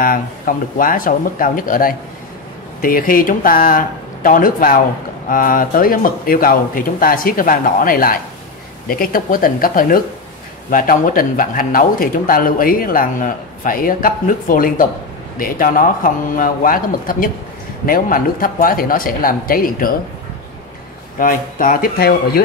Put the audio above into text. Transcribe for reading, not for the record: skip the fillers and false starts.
Không được quá so với mức cao nhất ở đây. Thì khi chúng ta cho nước vào tới cái mực yêu cầu thì chúng ta siết cái van đỏ này lại để kết thúc quá trình cấp hơi nước. Và trong quá trình vận hành nấu thì chúng ta lưu ý là phải cấp nước vô liên tục để cho nó không quá cái mực thấp nhất. Nếu mà nước thấp quá thì nó sẽ làm cháy điện trở. Rồi tiếp theo ở dưới.